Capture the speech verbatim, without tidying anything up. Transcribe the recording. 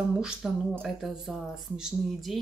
Потому что, ну, это за смешные деньги.